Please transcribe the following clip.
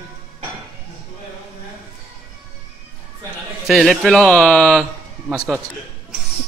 Filip vill ha maskot.